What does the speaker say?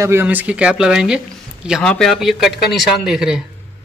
अभी हम इसकी कैप लगाएंगे। यहाँ पे आप ये कट का निशान देख रहे हैं।